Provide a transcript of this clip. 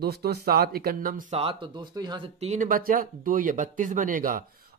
दोस्तों 7 इकन्नम 7, तो दोस्तों यहाँ से 3 बचा, 2 ये 32 बनेगा।